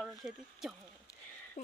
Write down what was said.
Ntshe twb caug.